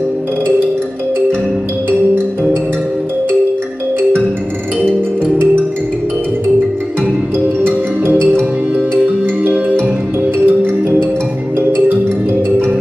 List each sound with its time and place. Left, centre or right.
10.4 s music: right